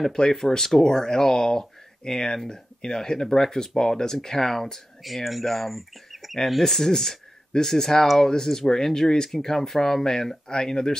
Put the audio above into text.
To play for a score at all, and hitting a breakfast ball doesn't count. And this is where injuries can come from. And there's